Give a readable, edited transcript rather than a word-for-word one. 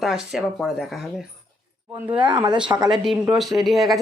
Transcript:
তো আসছি, আবার পরে দেখা হবে। বন্ধুরা, আমাদের সকালে ডিম টোস্ট রেডি হয়ে গেছে।